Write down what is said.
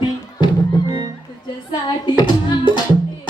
तुझ्यासाठी.